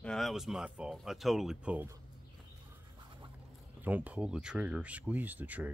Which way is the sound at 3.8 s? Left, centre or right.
Centre.